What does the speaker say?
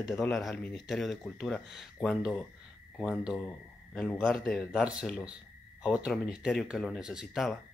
De dólares al Ministerio de Cultura cuando en lugar de dárselos a otro ministerio que lo necesitaba.